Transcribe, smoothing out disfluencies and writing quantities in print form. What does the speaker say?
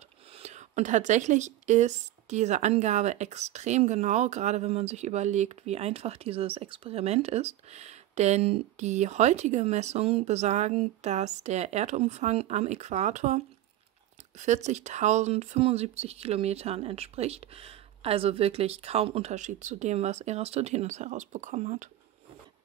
Und tatsächlich ist diese Angabe extrem genau, gerade wenn man sich überlegt, wie einfach dieses Experiment ist. Denn die heutige Messungen besagen, dass der Erdumfang am Äquator 40.075 Kilometern entspricht, also wirklich kaum Unterschied zu dem, was Eratosthenes herausbekommen hat.